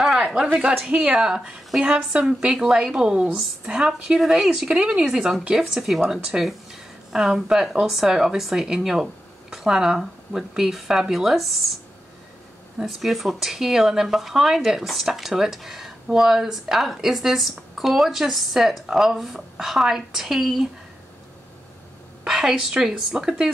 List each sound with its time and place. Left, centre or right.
0.0 s a sound: centre
0.8 s speech: centre
12.8 s speech: centre
22.2 s a woman's voice: centre
23.1 s speech: centre